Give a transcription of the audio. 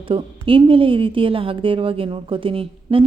ಇನ್ಮೇಲೆ ಈ ರೀತಿ ಎಲ್ಲ ಆಗದೆ ಇರುವಾಗೆ ನೋಡ್ಕೋತೀನಿ. ನನಗೆ.